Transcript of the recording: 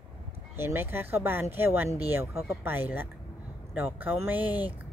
เห็นไหมคะเขาบานแค่วันเดียวเขาก็ไปละ ดอกเขาไม่